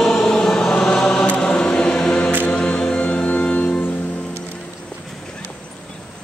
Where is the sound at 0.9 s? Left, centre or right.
Centre.